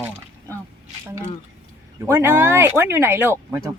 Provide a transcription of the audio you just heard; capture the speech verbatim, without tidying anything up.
อ้าวไปไง อยู่กับ อ้วนเอ้ยอ้วนอยู่ไหนลูก ไม่ต้อง